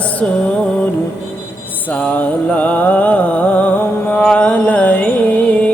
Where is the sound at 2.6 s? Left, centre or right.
Left.